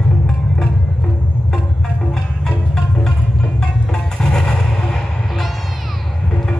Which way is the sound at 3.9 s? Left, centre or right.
Centre.